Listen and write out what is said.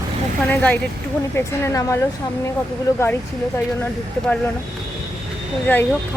ওখানে গাড়িটা একটুখানি পেছনে নামালো, সামনে কতগুলো গাড়ি ছিল তাই জন্য আর ঢুকতে পারলো না। তো যাই হোক।